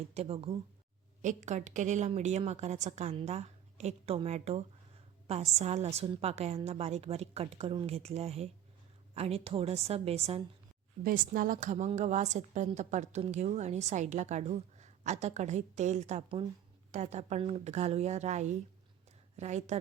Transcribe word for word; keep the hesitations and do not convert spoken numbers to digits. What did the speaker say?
साहित्य बघू. एक कट केलेला मीडियम आकाराचा कांदा, एक टोमॅटो, पाच सहा लसूण पाकळ्यांना बारीक बारीक कट करून घेतले आहे आणि थोडंसं बेसन. बेसनाला खमंग वास येतपर्यंत परतून घेऊ आणि साईडला काढू. आता कढईत तेल तापून त्यात आपण घालूया राई. राई तर.